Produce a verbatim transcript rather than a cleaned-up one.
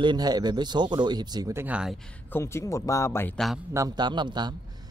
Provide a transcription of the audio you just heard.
Liên hệ về với số của đội hiệp sĩ Nguyễn Thanh Hải không chín một ba bảy tám năm tám năm tám.